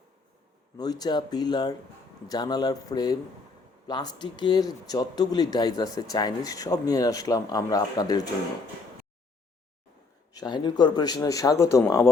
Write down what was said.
নইচা, pillar, জানালার frame, প্লাস্টিকের যতগুলি ডাইজ আছে চাইনিজ সব নিয়ে আসলাম আমরা আপনাদের জন্য। শাহিনুর কর্পোরেশনের স্বাগতম। আবার।